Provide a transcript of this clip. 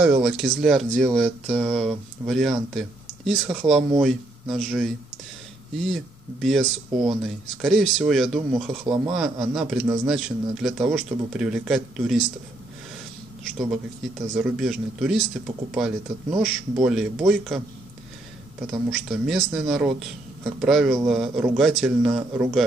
Правило, Кизляр делает варианты и с хохломой ножей, и без оной. Скорее всего, я думаю, хохлома, она предназначена для того, чтобы привлекать туристов. Чтобы какие-то зарубежные туристы покупали этот нож более бойко, потому что местный народ, как правило, ругательно ругает.